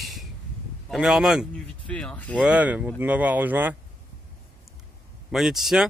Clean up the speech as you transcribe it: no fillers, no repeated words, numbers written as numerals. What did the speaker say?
Caméraman. Venu vite fait, hein. Ouais, mais bon, de m'avoir rejoint. Magnéticien.